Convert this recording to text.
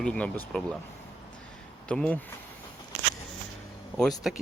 Абсолютно без проблем. Тому ось такі.